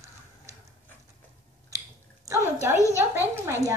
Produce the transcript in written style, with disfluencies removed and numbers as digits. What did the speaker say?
Có một chỗ với dấu tiếng nhưng mà giờ.